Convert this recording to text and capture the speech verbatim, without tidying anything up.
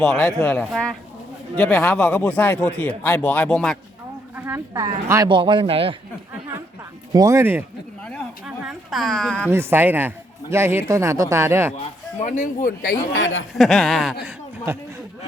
บอกแล้วเธอแหละ ว่า อย่าไปหาบอกกับผู้ชายโทษทีไอ้ายบอกไอ้ายบ่มัก เอาอาหารตา ไอ้ายบอกว่าจังไหน อาหารตา หวงไอ้นี่ อาหารตา นิสัยนะอย่าเฮ็ดต่อหน้าต่อตาเด้อ หมอนึงพูดใจขาดอ่ะ .